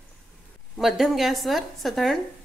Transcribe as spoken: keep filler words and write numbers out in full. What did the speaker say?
मध्यम गॅसवर साधारण.